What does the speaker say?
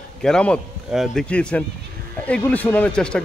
কেরামত দেখিয়েছেন, এগুলি শোনানোর চেষ্টা।